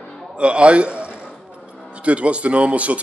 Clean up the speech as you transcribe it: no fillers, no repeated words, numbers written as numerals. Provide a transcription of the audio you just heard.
I did what's the normal sort